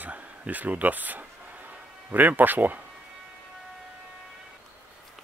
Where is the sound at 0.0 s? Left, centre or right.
Right.